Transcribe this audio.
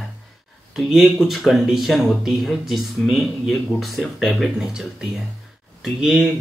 तो ये कुछ कंडीशन होती है जिसमें ये गुडसेफ टैबलेट नहीं चलती है। तो ये